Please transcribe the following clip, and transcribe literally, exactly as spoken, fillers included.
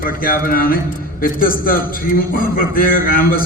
പ്രഖ്യാപനമാണ്. വ്യത്യസ്ത ടീമുകൾ പ്രത്യേക ക്യാമ്പസ്.